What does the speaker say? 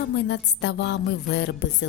Над ставами верби.